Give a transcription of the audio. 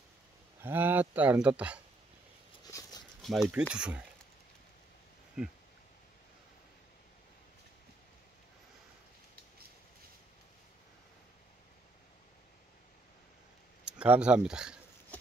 아따, 아름답다. My beautiful. 감사합니다.